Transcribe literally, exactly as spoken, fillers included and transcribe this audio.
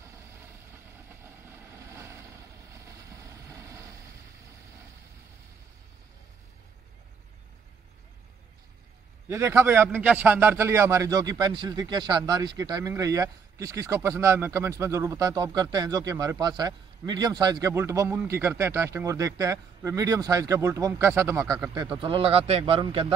ये देखा भाई आपने क्या शानदार चली है हमारी जो कि पेंसिल थी, क्या शानदार इसकी टाइमिंग रही है। किस किस को पसंद आया मैं कमेंट्स में जरूर बताएं। तो अब करते हैं जो कि हमारे पास है मीडियम साइज के बुलेट बम, उनकी करते हैं टेस्टिंग और देखते हैं वे मीडियम साइज के बुलेट बम कैसा धमाका करते हैं। तो चलो लगाते हैं एक बार उनके अंदर।